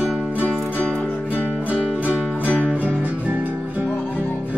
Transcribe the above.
(no speech)